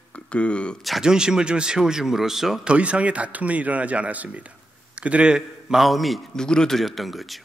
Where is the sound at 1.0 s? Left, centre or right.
Centre.